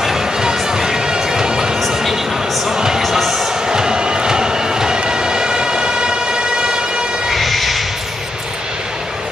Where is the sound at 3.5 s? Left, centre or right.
Centre.